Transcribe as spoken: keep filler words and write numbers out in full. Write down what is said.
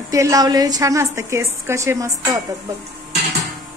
तेल लावलेले छान असतं, केस कसे मस्त होतात बघ.